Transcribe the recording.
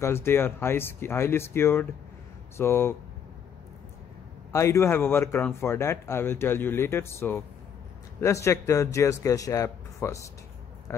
Because they are highly secured. So I do have a workaround for that. I will tell you later. So let's check the JazzCash app first.